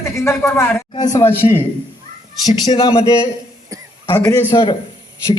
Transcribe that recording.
विकासवासी शिक्षणामध्ये अग्रेसर.